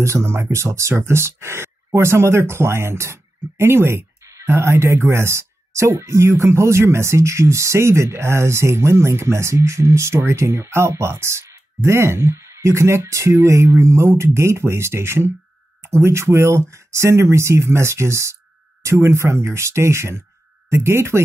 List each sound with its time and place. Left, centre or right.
0.0 s speech: right